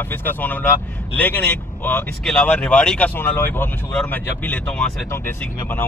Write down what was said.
हाफिज़ का सोहन हलवा, लेकिन एक इसके अलावा रेवाड़ी का सोहन हलवा भी बहुत मशहूर है और मैं जब भी लेता हूँ वहाँ से लेता हूँ, देसी घी में बना।